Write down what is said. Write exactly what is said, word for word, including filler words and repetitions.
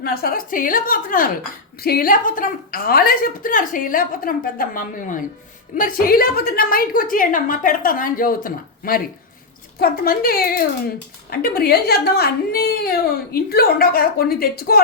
సరే చేయలేకపోతున్నారు, చేయలేకపోతున్నాం వాళ్ళే చెప్తున్నారు, చేయలేకపోతున్నాం పెద్దమ్మ మేము అని. మరి చేయలేకపోతున్నా మా ఇంటికి వచ్చేయండి అమ్మ పెడతాను అని చెబుతున్నా. మరి కొంతమంది అంటే మరి ఏం చేద్దాం, అన్నీ ఇంట్లో ఉండవు కదా, కొన్ని తెచ్చుకోవాలి.